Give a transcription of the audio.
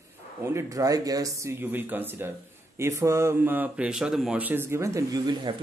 Only dry gas you will consider. If pressure of the moisture is given, then you will have to